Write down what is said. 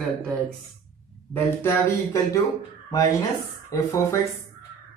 Delta x. Delta v equal to minus f of x.